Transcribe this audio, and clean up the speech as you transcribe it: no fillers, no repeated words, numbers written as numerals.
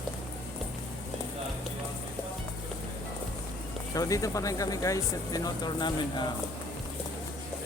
So dito pa rin kami guys at tinotour namin ang